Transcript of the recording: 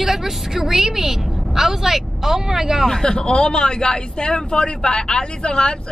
You guys were screaming. I was like, oh my god. Oh my god, it's 7:45. Alison has